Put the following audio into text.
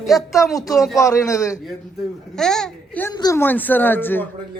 എത്താ മുത്തുവൻ പറയണത്? എന്ത് മനുഷ്യനാച്ച്?